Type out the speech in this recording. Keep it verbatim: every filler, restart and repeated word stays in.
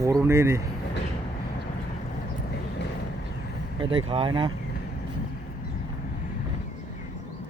รุ่นนี้นี่ ไม่ได้ขายนะ